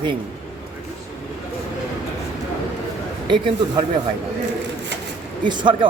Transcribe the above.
এ কিন্তু ধর্মে হয় না, ঈশ্বরকে।